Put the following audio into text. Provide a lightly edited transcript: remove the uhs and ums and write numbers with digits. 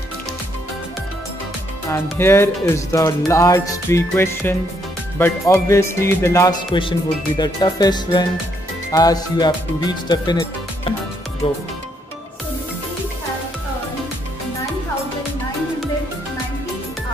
And here is the last three question, but obviously the last question would be the toughest one as you have to reach the finish. Go. So the team has earned 9,990.